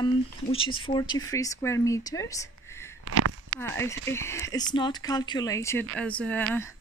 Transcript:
Which is 43 square meters. It's not calculated as a